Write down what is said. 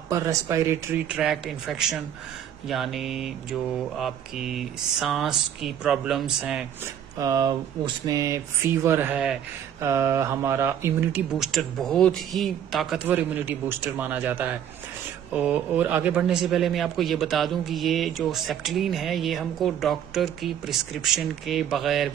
Upper respiratory tract infection, यानी जो आपकी सांस की प्रॉब्लम्स हैं, उसमें फीवर है, हमारा इम्यूनिटी बूस्टर, बहुत ही ताकतवर इम्यूनिटी बूस्टर माना जाता है। और आगे बढ़ने से पहले मैं आपको ये बता दूं कि ये जो सेप्टिलिन है ये हमको डॉक्टर की प्रिस्क्रिप्शन के बगैर।